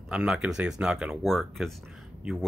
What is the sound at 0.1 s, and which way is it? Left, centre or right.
Speech, centre.